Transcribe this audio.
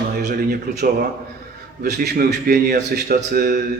Jeżeli nie kluczowa. Wyszliśmy uśpieni, jacyś tacy.